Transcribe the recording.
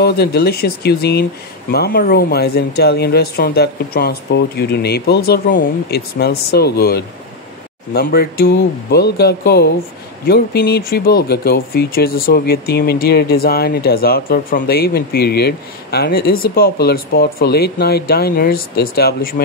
And delicious cuisine, Mamma Roma is an Italian restaurant that could transport you to Naples or Rome. It smells so good. Number 2. Bulgakov. European eatery Bulgakov features a Soviet-themed interior design. It has artwork from the Event period and it is a popular spot for late-night diners. The establishment